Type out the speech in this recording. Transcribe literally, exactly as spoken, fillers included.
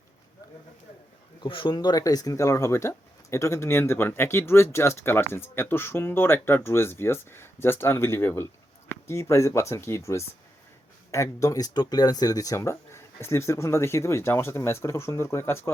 খুব সুন্দর একটা স্কিন কালার হবে এটা, এটাও কিন্তু নিয়ে নিতে পারেন। একই dress, just colour change. এত সুন্দর একটা dress viewers, just unbelievable. কি প্রাইসে পাচ্ছেন কি ড্রেস, একদম স্টক ক্লিয়ারেন্স সেলে দিচ্ছি আমরা। স্লিভসের পোর্শনটা দেখিয়ে দেবো, জামার সাথে ম্যাচ করে খুব সুন্দর করে কাজ করা।